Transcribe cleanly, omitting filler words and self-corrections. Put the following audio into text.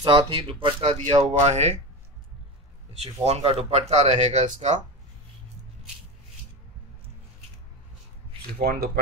साथ ही दुपट्टा दिया हुआ है, शिफॉन का दुपट्टा रहेगा इसका, शिफॉन दुपट्टा।